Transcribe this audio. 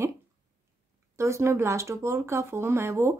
तो इसमें ब्लास्टोपोर का फॉर्म है वो।